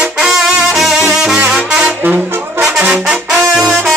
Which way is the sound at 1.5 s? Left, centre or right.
Centre.